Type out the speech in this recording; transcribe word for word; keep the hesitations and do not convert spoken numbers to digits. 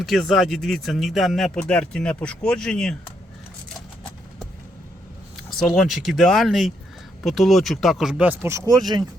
Ззаді, дивіться, ніде не подерті, не пошкоджені. Салончик ідеальний, потолочок також без пошкоджень.